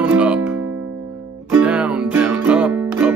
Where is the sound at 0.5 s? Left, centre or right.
Right.